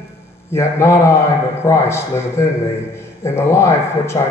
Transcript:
Yet not I, but Christ liveth in me. And the life which I